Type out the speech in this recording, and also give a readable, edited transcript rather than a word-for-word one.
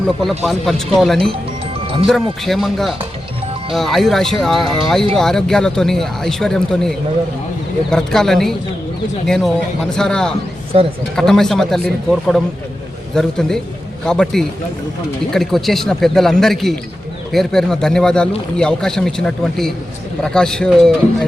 లోపల పాలు పంచుకోవాలని, అందరము క్షేమంగా ఆయుర ఆరోగ్యాలతోని ఐశ్వర్యంతో బ్రతకాలని నేను మనసారా కట్టమైసమ్మ తల్లిని కోరుకోవడం జరుగుతుంది. కాబట్టి ఇక్కడికి వచ్చేసిన పెద్దలందరికీ పేరు పేరున ధన్యవాదాలు. ఈ అవకాశం ఇచ్చినటువంటి ప్రకాష్.